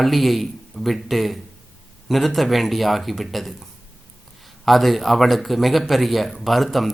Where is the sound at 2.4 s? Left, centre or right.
Centre.